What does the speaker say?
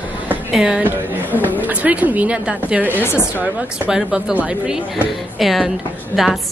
And it's pretty convenient that there is a Starbucks right above the library, and that's